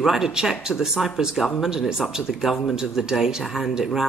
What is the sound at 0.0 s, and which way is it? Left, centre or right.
Speech, centre.